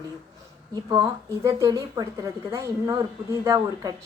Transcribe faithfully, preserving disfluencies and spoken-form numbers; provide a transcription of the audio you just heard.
முடியும். இப்போ இதை தெளிவுபடுத்துறதுக்கு தான் இன்னொரு புதிதாக ஒரு கட்சி.